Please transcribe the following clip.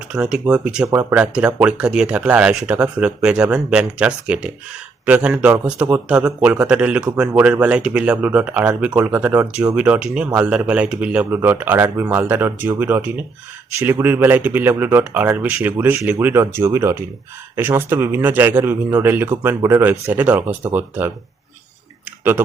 অর্থনৈতিকভাবে পিছিয়ে পড়া প্রার্থীরা পরীক্ষা দিয়ে থাকলে 250 টাকা ফেরত পেয়ে যাবেন ব্যাংক চার্জ কেটে। তো এখানে দরখাস্ত করতে হবে কলকাতা রেল রিক্রুটমেন্ট বোর্ডের বেলায় www.rrbkolkata.gov.in, মালদার বেলায় www.rrbmalda.gov.in, শিলিগুড়ির বেলায় www.rrbsiliguri.gov.in। এই সমস্ত বিভিন্ন জায়গার বিভিন্ন রেল রিক্রুটমেন্ট বোর্ডের ওয়েবসাইটে দরখাস্ত করতে হবে। তো।